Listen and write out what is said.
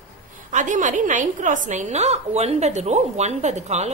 அதே மாதிரி 9 cross 9னா 9 row 9 காலம்.